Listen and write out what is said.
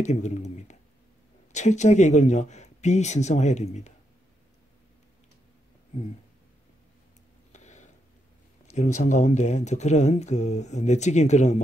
때문에 그런 겁니다. 철저하게 이건요, 비신성화해야 됩니다. 여러분 삶 가운데 이제 그런 그 내적인 그런.